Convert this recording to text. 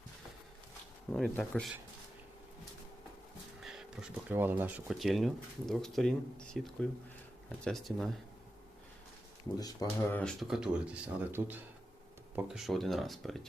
Ну і також прошпаклювали нашу котельню з двох сторін сіткою, а ця стіна буде штукатуритися, але тут поки що один раз.